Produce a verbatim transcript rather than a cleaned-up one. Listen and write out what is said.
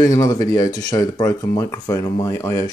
Doing another video to show the broken microphone on my I O.